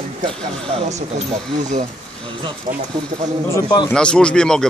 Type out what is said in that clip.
Proszę podnieść bluzę. Na służbie mogę.